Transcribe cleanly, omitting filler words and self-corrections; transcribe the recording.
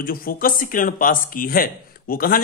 जो फोकस से किरण पास की है वो कहां?